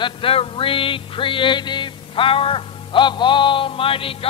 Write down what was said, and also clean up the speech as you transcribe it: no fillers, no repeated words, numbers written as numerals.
That the recreative power of Almighty God.